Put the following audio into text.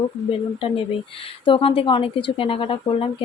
বেলুনটা নেবেই। তো ওখান থেকে অনেক কিছু কেনাকাটা করলাম।